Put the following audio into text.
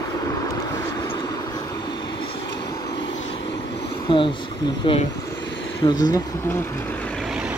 I was gonna tell you. There's nothing happening.